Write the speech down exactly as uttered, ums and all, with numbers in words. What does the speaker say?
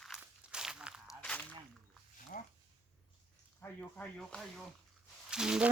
มาหาเลยยังอยู่ ใครอยู่ใครอยู่ใครอยู่ บ่.